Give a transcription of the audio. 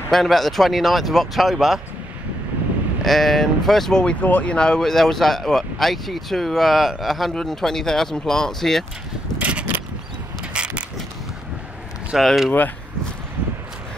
Around about the 29th of October, and first of all we thought, you know, there was what, 80 to 120,000 plants here. So.